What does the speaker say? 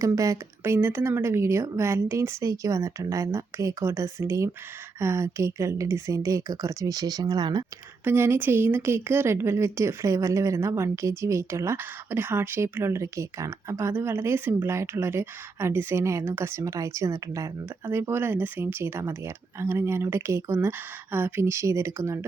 Welcome back. അപ്പോൾ ഇന്നത്തെ നമ്മുടെ വീഡിയോ വാലന്റൈൻസ് ഡേക്ക് വന്നിട്ടുണ്ടായിരുന്ന കേക്ക് ഓർഡേഴ്സിന്റെയും കേക്കുകളുടെ ഡിസൈന്റെയും ഒക്കെ കുറച്ച് വിശേഷങ്ങളാണ്. അപ്പോൾ ഞാൻ ഈ ചെയ്യുന്ന cake red velvet ഫ്ലേവറിൽ വരുന്ന 1 kg വെയിറ്റുള്ള ഒരു ഹാർട്ട് ഷേപ്പിലുള്ളൊരു കേക്കാണ്. അപ്പോൾ അത് വളരെ സിമ്പിളായിട്ടുള്ളൊരു ഡിസൈനായിരുന്നു കസ്റ്റമർ അയച്ചു തന്നിട്ടുണ്ടായിരുന്നത്. അതേപോലെ തന്നെ സെയിം ചെയ്താൽ മതിയായിരുന്നു. അങ്ങനെ ഞാനിവിടെ കേക്ക് ഒന്ന് ഫിനിഷ് ചെയ്തെടുക്കുന്നുണ്ട്.